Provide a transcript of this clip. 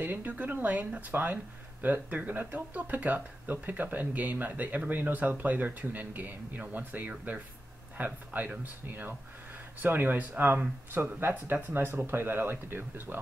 They didn't do good in lane, that's fine. But they'll pick up. They'll pick up end game. Everybody knows how to play their tune end game. You know, once they have items, you know. So anyways, so that's a nice little play that I like to do as well.